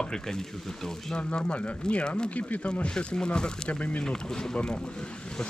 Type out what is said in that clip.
Паприка, ничего тут вообще. Нормально. Не, оно кипит, оно сейчас ему надо хотя бы минутку, чтобы оно.